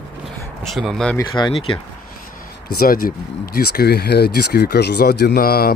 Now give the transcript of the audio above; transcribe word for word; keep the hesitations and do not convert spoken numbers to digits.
Машина на механіки. Ззаді дискові, е, дискові кажу, ззаді на.